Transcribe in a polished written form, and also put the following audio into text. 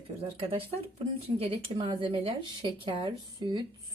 Yapıyoruz arkadaşlar. Bunun için gerekli malzemeler şeker, süt,